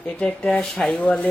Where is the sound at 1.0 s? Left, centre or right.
Left.